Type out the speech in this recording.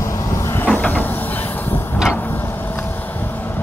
(no speech)